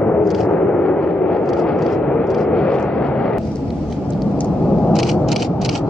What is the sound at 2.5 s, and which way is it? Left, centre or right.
Vehicle, centre.